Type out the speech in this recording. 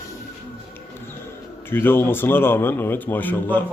Tüyde olmasına rağmen evet maşallah.